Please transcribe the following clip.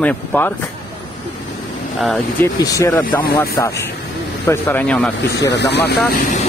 Парк, где пещера Дамлаташ. В той стороне у нас пещера Дамлаташ.